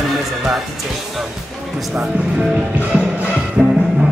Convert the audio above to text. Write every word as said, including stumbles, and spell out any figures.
There's a lot to take from Miss Lockery.